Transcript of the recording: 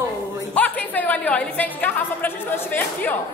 Ó quem veio ali, ó. Ele vende garrafa pra gente quando a gente vem aqui, ó.